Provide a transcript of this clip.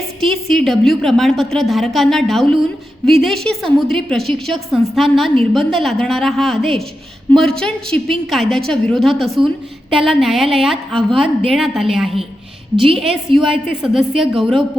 STCW प्रमाणपत्र धारकांना डावलून विदेशी समुद्री प्रशिक्षक संस्थांना निर्बंध लादणारा हा आदेश मर्चंट शिपिंग कायद्याच्या विरोधात असून त्याला न्यायालयात आव्हान देण्यात आले आहे. GSUIचे सदस्य गौरव.